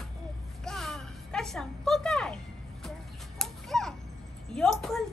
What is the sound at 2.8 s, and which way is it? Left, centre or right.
Whip, centre.